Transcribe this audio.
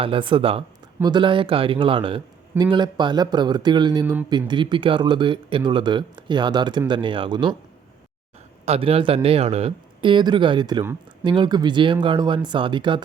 അലസത മുതലായ കാര്യങ്ങളാണ് നിങ്ങളെ പല പ്രവൃത്തികളിൽ നിന്നും പിന്തിരിപ്പിക്കാറുള്ളത് എന്നുള്ളത് യാഥാർത്ഥ്യം തന്നെയാകുന്നു. അതിനാൽ തന്നെയാണ് ഏതൊരു കാര്യത്തിലും നിങ്ങൾക്ക് വിജയം കാണുവാൻ സാധിക്കാത്തത്.